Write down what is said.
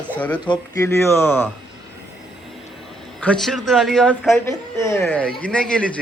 Sarı top geliyor. Kaçırdı Ali Yağız, kaybetti. Yine gelecek.